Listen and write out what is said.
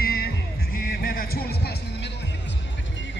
Here and here. We have our tallest person in the middle. I think it's between you.